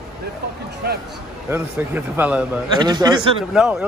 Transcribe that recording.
They're fucking trapped. Eu não sei o que eu tô falando, mano. Eu não, difícil, né? Não, eu.